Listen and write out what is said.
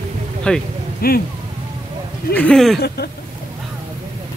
Hey.